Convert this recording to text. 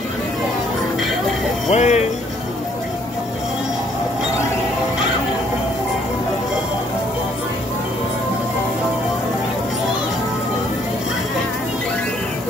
Wave.